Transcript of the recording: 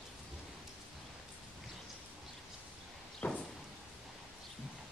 (no speech)